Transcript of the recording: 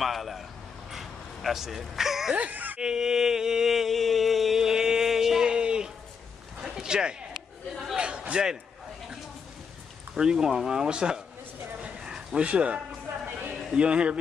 Smile at her. That's it. Jay. Jaden. Where you going, man? What's up? What's up? You in here?